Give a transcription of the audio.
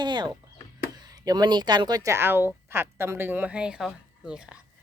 ว เดี๋ยวมณีกันก็จะเอาผักตำลึงมาให้เขานี่ค่ะ